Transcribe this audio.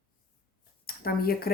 Там є.